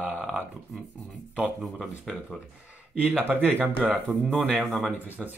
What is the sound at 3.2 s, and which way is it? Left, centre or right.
Speech, right.